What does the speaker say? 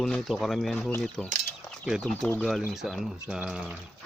Nito, karamihan ho nito, itong po galing sa ano, sa